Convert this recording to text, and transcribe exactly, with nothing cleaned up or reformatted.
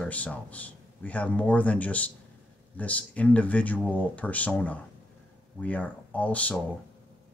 Ourselves. We have more than just this individual persona. We are also